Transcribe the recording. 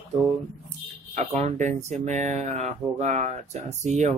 तो अकाउंटेंसी में होगा, सीए।